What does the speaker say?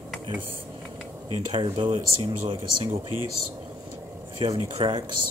If the entire billet seems like a single piece, if you have any cracks.